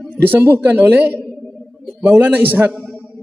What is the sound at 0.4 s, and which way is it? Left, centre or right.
Speech, right.